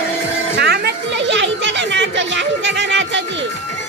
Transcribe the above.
हाँ मतलब यही जगह नाचो, यही जगह नाचो जी।